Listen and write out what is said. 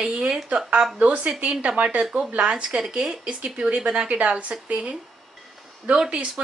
है तो आप 2 से 3 टमाटर को ब्लांच करके इसकी प्यूरी बना के डाल सकते हैं। 2 टीस्पून।